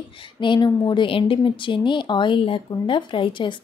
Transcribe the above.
నేను 3 ఎండుమిర్చిని ఆయిల్ లేకుండా ఫ్రై చేస్తాను.